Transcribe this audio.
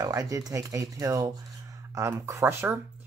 I did take a pill crusher.